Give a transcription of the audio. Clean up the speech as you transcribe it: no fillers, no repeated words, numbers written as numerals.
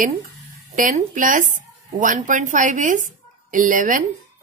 10 plus 1.5 is 11.